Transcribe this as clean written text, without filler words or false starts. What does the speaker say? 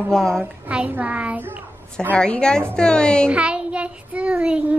Vlog. Hi, vlog. So how are you guys doing? How are you guys doing?